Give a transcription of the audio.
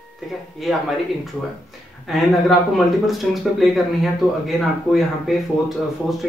ठीक है, ये हमारी इंट्रो है। एंड अगर आपको मल्टीपल स्ट्रिंग्स पे प्ले करनी है तो अगेन आपको यहाँ पे फोर्थ स्ट्रिंग।